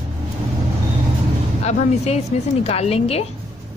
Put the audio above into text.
अब हम इसे इसमें से निकाल लेंगे।